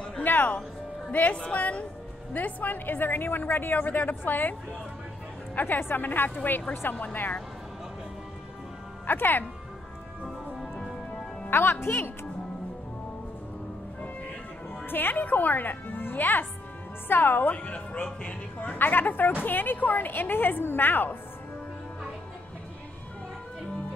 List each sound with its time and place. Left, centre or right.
0.2 s music: left
1.1 s a woman's voice: left
5.6 s a woman's voice: left
9.0 s a woman's voice: left
11.5 s a woman's voice: left
14.9 s a woman's voice: left
17.6 s speech: left
18.8 s a woman's voice: left